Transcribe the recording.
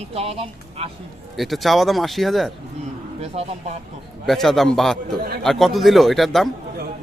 এটা চাওয়া দাম 80,000, বেচা দাম 72। আর কত দিল এটার দাম?